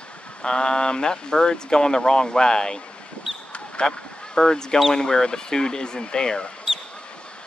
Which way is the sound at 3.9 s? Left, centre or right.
Centre.